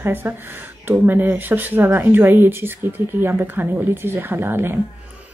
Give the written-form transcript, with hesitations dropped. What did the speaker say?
ऐसा। तो मैंने सबसे ज़्यादा इंजॉय ये चीज़ की थी कि यहाँ पे खाने वाली चीज़ें हलाल हैं।